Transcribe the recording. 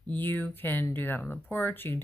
You can do that on the porch. You can